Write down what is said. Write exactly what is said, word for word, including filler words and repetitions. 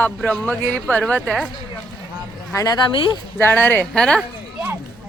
हा ब्रह्मगिरी पर्वत आहे आणि आता आम्ही जाणार आहे, है ना?